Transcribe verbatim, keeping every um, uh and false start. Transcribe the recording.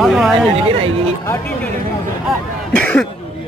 फिर आएगी।